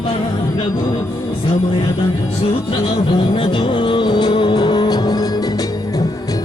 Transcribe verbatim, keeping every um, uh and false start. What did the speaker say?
ಪಾತ್ರವು ಸಮಯದ ಸೂತ್ರ ಅವನದು.